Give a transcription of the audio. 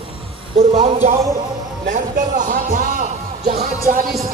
कुर्बान जाऊं, मैं कर रहा था जहां 40।